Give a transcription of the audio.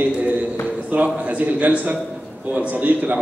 إثراء هذه الجلسة هو الصديق.